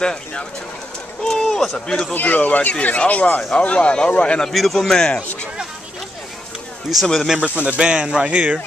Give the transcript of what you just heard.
That. Ooh, that's a beautiful girl right there. All right, all right, all right. And a beautiful mask. These are some of the members from the band right here.